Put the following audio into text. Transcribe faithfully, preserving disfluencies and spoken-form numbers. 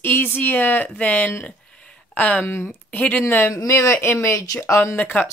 Easier than um, hitting the mirror image on the cut.